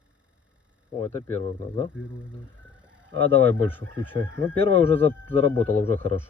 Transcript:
О, это первый у нас, да? Первый, да. А давай больше включай. Ну, первая уже заработала, уже хорошо.